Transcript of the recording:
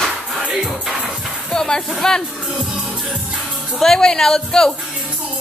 Go, Marshall, come on. Play away now, let's go.